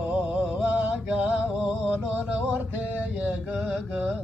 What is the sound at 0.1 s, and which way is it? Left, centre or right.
Music, centre.